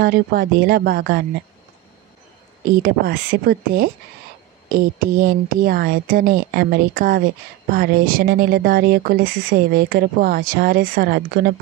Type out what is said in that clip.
උපාධිය ලබා ගන්න. ඊට පස්සේ පුතේ AT&T ආයතනයේ ඇමරිකාවේ පර්යේෂණ නිලධාරියෙකු ලෙස සේවය කරපු ආචාර්ය සරත්.